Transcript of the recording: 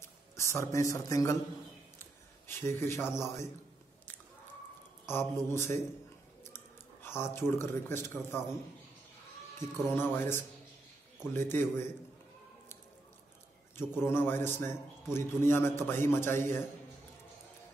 सरपंच सरतिंगल शेख इरशाद लाए आप लोगों से हाथ जोड़कर रिक्वेस्ट करता हूं कि कोरोना वायरस को लेते हुए, जो कोरोना वायरस ने पूरी दुनिया में तबाही मचाई है।